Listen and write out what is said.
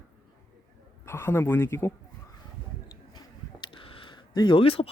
하는 분위기고, 여기서.